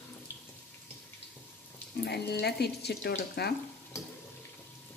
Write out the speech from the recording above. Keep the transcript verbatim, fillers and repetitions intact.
മെല്ലെ തിരിച്ചിട്ട് കൊടുക്കാം.